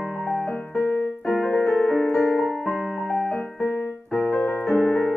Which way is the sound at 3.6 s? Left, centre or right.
Left.